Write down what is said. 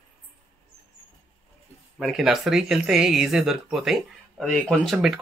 మనకి నర్సరీకి వెళ్తే ఈజీ దొరికిపోతాయి. అది కొంచెం.